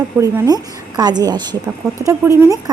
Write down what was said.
পরিমাণে কাজে আসে বা কতটা পরিমাণে।